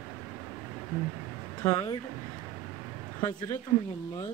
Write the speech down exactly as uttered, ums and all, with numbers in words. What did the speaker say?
Third, Hazrat Muhammad.